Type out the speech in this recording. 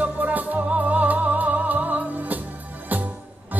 Por amor.